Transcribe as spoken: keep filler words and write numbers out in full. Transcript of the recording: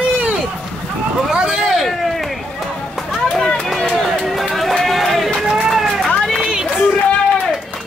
Aritz!